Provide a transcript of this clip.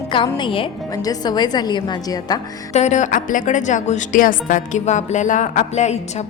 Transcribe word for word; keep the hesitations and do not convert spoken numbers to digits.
काम नाही आहे, म्हणजे सवय झाली आहे माझी आता. तर आपल्याकडे ज्या गोष्टी असतात किंवा आपल्याला आपल्या इच्छा.